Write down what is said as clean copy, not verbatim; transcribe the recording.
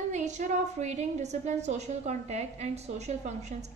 Nature of reading, discipline, social contact and social functions.